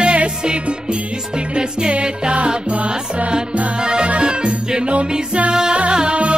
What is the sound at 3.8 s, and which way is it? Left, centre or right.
Music, right.